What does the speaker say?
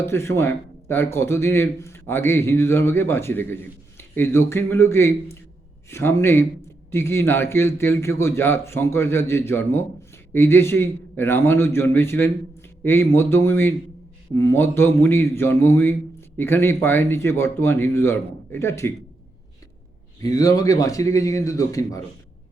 সময় তার কতদিনের আগে হিন্দু ধর্মকে বাঁচিয়ে রেখেছে। এই দক্ষিণ মুলুকেই সামনে টিকি নারকেল তেল খেকো জাত শঙ্করাচার্যের জন্ম। এই দেশেই রামানুজ জন্মেছিলেন। এই মধ্যভূমির মধ্যমুনির জন্মভূমি। এখানেই পায়ের নিচে বর্তমান হিন্দু ধর্ম। এটা ঠিক, হিন্দু ধর্মকে বাঁচিয়ে রেখেছে কিন্তু দক্ষিণ ভারত।